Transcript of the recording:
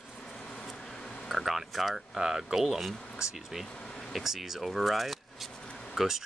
Gargonic Golem, excuse me, Xyz Override, Ghost.